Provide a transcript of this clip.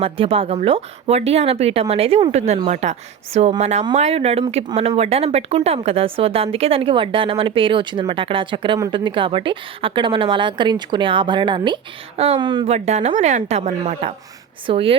మధ్య భాగంలో వడ్డియాన పీఠం అనేది ఉంటుందన్నమాట. సో మన అమ్మాయిలు నడుముకి మనం వడ్డానం పెట్టుకుంటాం కదా, సో అందుకే దానికి వడ్డానం అని పేరు వచ్చిందనమాట. అక్కడ ఆ చక్రం ఉంటుంది కాబట్టి అక్కడ మనం అలంకరించుకునే ఆభరణాన్ని వడ్డానం అని అంటామన్నమాట. సో